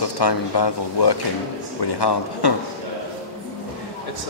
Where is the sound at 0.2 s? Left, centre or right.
Left.